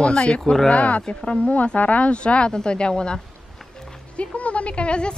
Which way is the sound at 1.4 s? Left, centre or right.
Left.